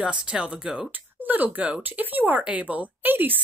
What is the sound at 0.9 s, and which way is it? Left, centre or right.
Speech, right.